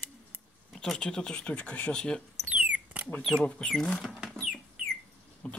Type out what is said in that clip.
Торчит эта штучка. Сейчас я блокировку сниму. Вот.